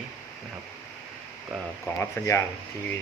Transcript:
นะครับ กล่องรับสัญญาณทีวี